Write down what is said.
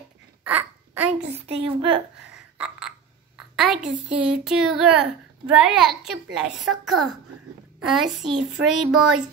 I can see girl. I can see two girls right at to play soccer. I see three boys.